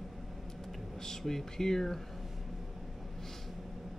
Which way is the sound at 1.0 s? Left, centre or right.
Centre.